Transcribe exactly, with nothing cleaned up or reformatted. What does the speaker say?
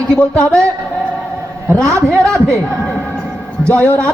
কি বলতে হবে? রাধে রাধে, জয় রাধে।